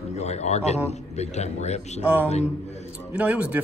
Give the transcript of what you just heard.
You are getting big time reps and everything. You know, it was different.